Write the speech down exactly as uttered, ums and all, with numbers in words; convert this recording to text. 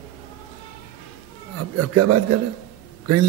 आप, आप क्या बात कर रहे हो? कहीं।